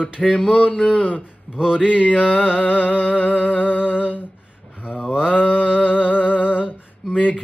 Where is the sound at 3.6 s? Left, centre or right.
Left.